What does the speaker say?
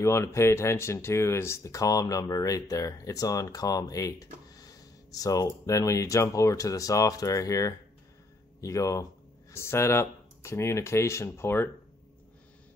You want to pay attention to is the COM number right there. It's on COM8. So then when you jump over to the software here, you go set up communication port.